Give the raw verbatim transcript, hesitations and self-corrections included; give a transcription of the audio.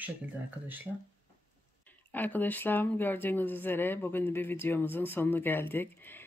Bu şekilde arkadaşlar. Arkadaşlar, gördüğünüz üzere bugün bir videomuzun sonuna geldik.